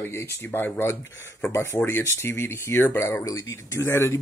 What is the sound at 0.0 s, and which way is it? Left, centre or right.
Speech, left.